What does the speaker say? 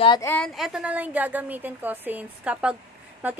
And eto na lang yung gagamitin ko since kapag